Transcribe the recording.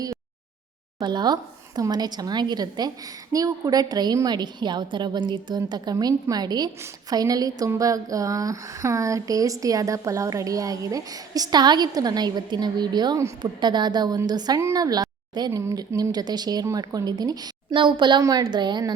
ಪಲಾವ್ ತುಂಬಾ ಚೆನ್ನಾಗಿರುತ್ತೆ. ನೀವು ಕೂಡ ಟ್ರೈ ಮಾಡಿ, ಯಾವ ಥರ ಬಂದಿತ್ತು ಅಂತ ಕಮೆಂಟ್ ಮಾಡಿ. ಫೈನಲಿ ತುಂಬ ಟೇಸ್ಟಿಯಾದ ಪಲಾವ್ ರೆಡಿಯಾಗಿದೆ. ಇಷ್ಟ ಆಗಿತ್ತು ನನ್ನ ಇವತ್ತಿನ ವಿಡಿಯೋ. ಪುಟ್ಟದಾದ ಒಂದು ಸಣ್ಣ ವ್ಲಾಗ್ ನಿಮ್ಮ ಜೊತೆ ಶೇರ್ ಮಾಡ್ಕೊಂಡಿದ್ದೀನಿ. ನಾವು ಪಲಾವ್ ಮಾಡಿದ್ರೆ.